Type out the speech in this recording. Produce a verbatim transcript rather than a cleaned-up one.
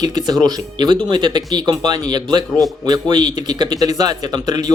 Скільки це грошей? І ви думаєте, такі компанії, як BlackRock, у якої тільки капіталізація там трильйон.